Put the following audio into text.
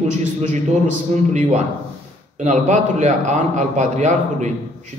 Și slujitorul Sfântului Ioan. În al patrulea an al patriarhului și